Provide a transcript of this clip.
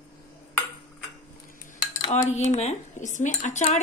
और ये मैं इसमें अचार।